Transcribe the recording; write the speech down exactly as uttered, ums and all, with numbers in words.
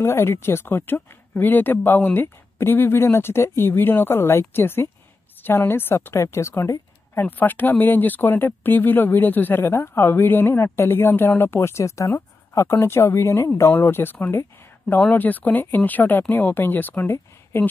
Edit చేసుకోవచ్చు. Video అయితే బాగుంది. ప్రీవ్యూ వీడియో నచ్చితే ఈ వీడియోని ఒక లైక్ చేసి ఛానల్ని సబ్స్క్రైబ్ చేసుకోండి. అండ్ ఫస్ట్గా మీరేం చేసుకోవాలంటే ప్రీవ్యూలో వీడియో చూశారు కదా, ఆ వీడియోని నా టెలిగ్రామ్ ఛానల్లో పోస్ట్ చేస్తాను. అక్కడ నుంచి ఆ వీడియోని డౌన్లోడ్ చేసుకోండి. డౌన్లోడ్ చేసుకొని ఇన్షాట్ యాప్ని ఓపెన్ చేసుకోండి. ఇన్